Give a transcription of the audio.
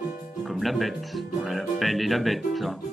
Comme la bête, dans La Belle et la Bête.